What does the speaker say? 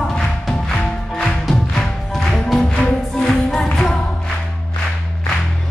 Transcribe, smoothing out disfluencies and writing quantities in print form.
오면 울지만.